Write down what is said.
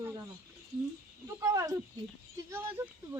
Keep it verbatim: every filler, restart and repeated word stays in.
तू कवा झोपती? ती कवा झोपतो.